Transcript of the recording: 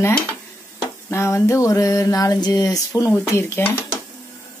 நான் வந்து ஒரு 4-5 ஸ்பூன் ஊற்றிருக்கேன்.